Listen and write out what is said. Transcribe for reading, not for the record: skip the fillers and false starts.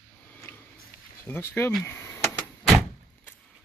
So it looks good.